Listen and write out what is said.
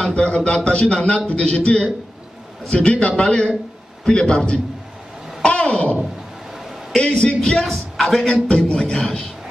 Attaché dans un arbre pour te jeter. Hein. C'est Dieu qui a parlé, hein. Puis il est parti. Or, Ézéchias avait un témoignage.